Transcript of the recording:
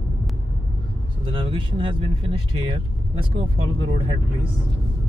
So the navigation has been finished here. Let's go follow the road ahead, please.